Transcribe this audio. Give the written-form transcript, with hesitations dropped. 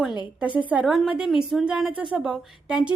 बोलणे तसेच सर्वांमध्ये मिसळून जाण्याचा स्वभाव त्यांची.